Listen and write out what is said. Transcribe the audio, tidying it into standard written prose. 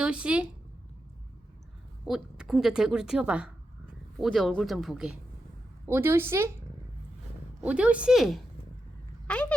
씨? 공자 대구리 튀어봐. 오대 얼굴 좀 보게. 오대호 씨? 오대호 씨? 아이고.